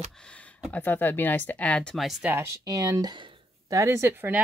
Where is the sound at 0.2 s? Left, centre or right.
Centre.